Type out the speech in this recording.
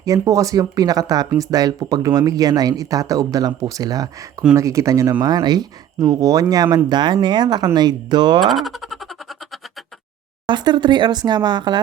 Yan po kasi yung pinaka-toppings dahil po pag lumamig yan ay itataob na lang po sila. Kung nakikita nyo naman, ay, nuko, nyaman dane, nakanay do. After 3 hours nga mga kalala,